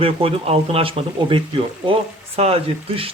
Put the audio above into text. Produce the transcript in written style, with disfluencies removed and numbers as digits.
Buraya koydum, altını açmadım. O bekliyor. O sadece dış.